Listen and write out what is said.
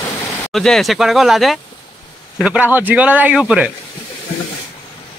ଯେ ସେ କୁଆଡ଼େ ଗଲା ଯେ? ସେ ତ ପୁରା ହଜିଗଲା ଯାଇକି ଉପରେ।